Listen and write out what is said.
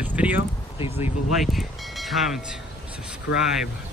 This video, please leave a like, comment, subscribe.